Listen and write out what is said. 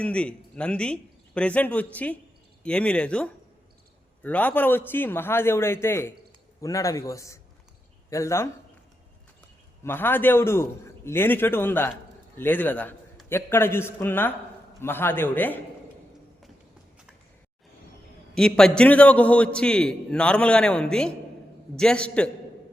Nandi present వచ్చి ఏమీ లేదు. లోపల వచ్చి మహాదేవుడు అయితే ఉన్నాడు అమిగోస్. వెళ్దాం. మహాదేవుడు లేని చోటు ఉందా? లేదు కదా. ఎక్కడ చూసుకున్నా మహాదేవుడే. ఈ 18వ గుహ వచ్చి నార్మల్గానే ఉంది. జస్ట్.